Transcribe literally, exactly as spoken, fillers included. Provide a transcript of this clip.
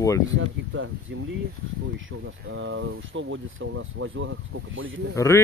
Вольт. пятьдесят гектаров земли, что еще у нас, э, что водится у нас в озерах, сколько более гектаров?